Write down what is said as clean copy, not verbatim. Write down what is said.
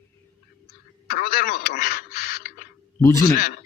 রোদের মতন। বুঝি না। বুঝলেন?